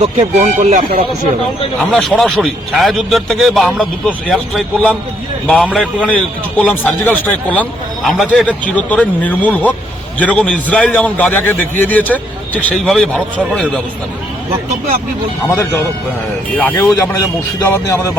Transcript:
পদক্ষেপ গ্রহণ করলে আপনারা খুশি হবেন? আমরা সরাসরি ছায়াযুদ্ধের থেকে বা আমরা দুটো এয়ার স্ট্রাইক করলাম বা আমরা একটুখানি কিছু করলাম, সার্জিক্যাল স্ট্রাইক করলাম, আমরা চাই এটা চিরতরে নির্মূল হোক। যেরকম ইসরায়েল যেমন গাজাকে দেখিয়ে দিয়েছে, ঠিক সেইভাবেই ভারত সরকার এর ব্যবস্থা নেই। বক্তব্যে আপনি বলবেন। আমাদের এর আগেও যে আমরা যে মুর্শিদাবাদ নিয়ে আমাদের।